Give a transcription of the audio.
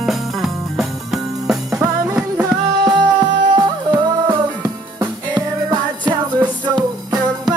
Buy me love. Everybody tells me so. Can